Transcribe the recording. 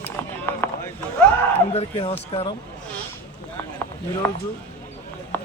అందరికీ నమస్కారం. ఈరోజు